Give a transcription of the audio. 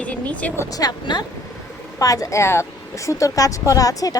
এই যে নিচে হচ্ছে আপনার সুতোর কাজ করা আছে, এটা।